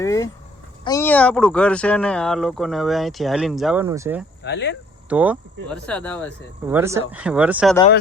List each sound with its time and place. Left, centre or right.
0.0 s speech: centre
4.4 s speech: left
5.0 s speech: centre